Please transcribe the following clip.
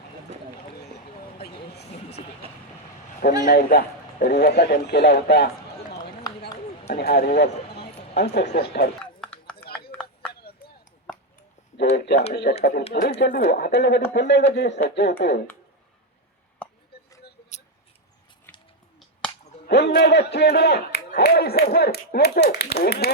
पुन्हा एकदा reverse attempt केला होता आणि हा रिव्हर्स अनसक्सेस ठरला. जयेशच्या षटकातील पुढील चेंडू हाताळण्यासाठी पुन्हा एकदा जयेश सज्ज होतो. पुन्हा एकदा चेंडूला हवाई सफर येतो.